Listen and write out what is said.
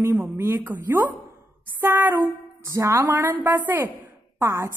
મમ્મીએ કહ્યું, સારું, જા વાણંદ પાસે.